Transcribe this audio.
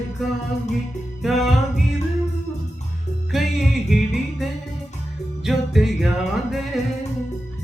ಏಕಾಂಗಿಯಾಗಿರಲು ಕೈ ಹಿಡಿದೆ, ಜೊತೆಯಾದೆ.